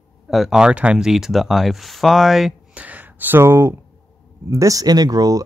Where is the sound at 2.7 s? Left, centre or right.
Right.